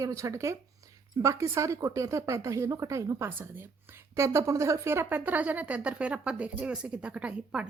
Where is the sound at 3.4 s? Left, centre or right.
Right.